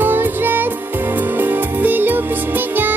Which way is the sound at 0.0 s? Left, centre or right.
Right.